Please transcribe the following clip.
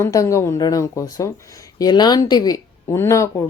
ప్రశాంతంగా ఉండడం కోసం ఎలాంటివి ఉన్నా కూడా.